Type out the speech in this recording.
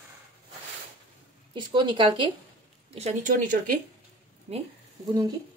इसको निकाल के ऐसा निचोड़ निचोड़ के मैं भूनूंगी।